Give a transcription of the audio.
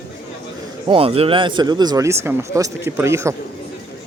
О, з'являються люди з валізками, хтось таки приїхав.